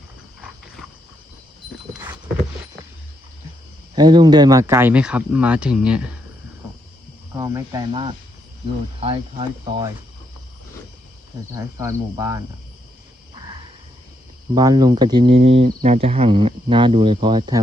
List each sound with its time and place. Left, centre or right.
3.9 s speech: centre
7.3 s speech: centre
11.5 s speech: centre
14.5 s speech: centre